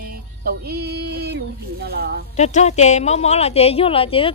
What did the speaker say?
Tàu ý luôn gì nó là. Cho chị máu máu là chị vô là chị.